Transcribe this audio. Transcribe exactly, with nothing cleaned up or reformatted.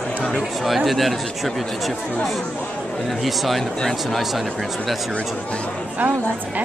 So I did that as a tribute to Chip Foose, and then he signed the prints and I signed the prints, but that's the original painting. Oh, that's